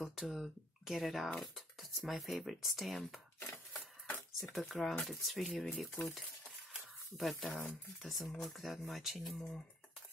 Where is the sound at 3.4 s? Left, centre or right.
Left.